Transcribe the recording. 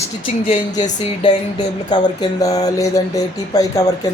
Stitching చేయించేసి dining table cover కింద లేదంటే టీపై cover కింద.